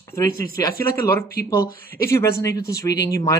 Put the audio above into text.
333. I feel like a lot of people, if you resonate with this reading, you might